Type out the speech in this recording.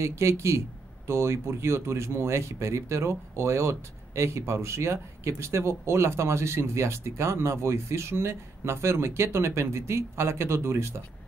Και εκεί το Υπουργείο Τουρισμού έχει περίπτερο, ο ΕΟΤ έχει παρουσία και πιστεύω όλα αυτά μαζί συνδυαστικά να βοηθήσουν να φέρουμε και τον επενδυτή αλλά και τον τουρίστα.